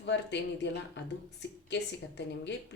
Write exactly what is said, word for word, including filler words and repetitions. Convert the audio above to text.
Worth ಏನಿದೆಯಲ್ಲ, ಅದು ಸಿಕ್ಕೇ ಸಿಗತ್ತೆ ನಿಮಗೆ.